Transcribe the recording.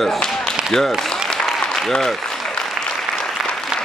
Yes. Yes. Yes.